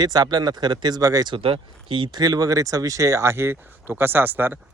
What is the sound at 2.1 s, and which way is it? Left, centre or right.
Speech, right.